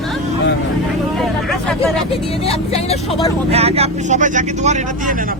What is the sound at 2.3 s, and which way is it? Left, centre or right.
Speech, centre.